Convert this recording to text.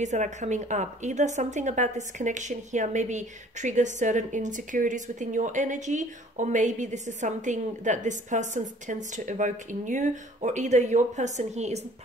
That are coming up. Either something about this connection here maybe triggers certain insecurities within your energy, or maybe this is something that this person tends to evoke in you, or either your person here is